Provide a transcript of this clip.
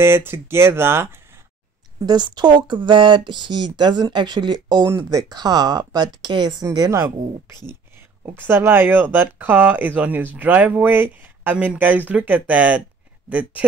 There together. There's talk that he doesn't actually own the car, but ke singena kuphi? Okusalayo, that car is on his driveway. I mean, guys, look at that. The